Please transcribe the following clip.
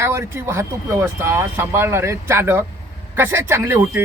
रस्त्यावरची वाहतूक व्यवस्था सांभाळणारे चालक कसे चांगले होते?